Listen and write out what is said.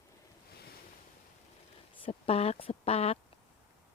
สปาร์ค สปาร์ค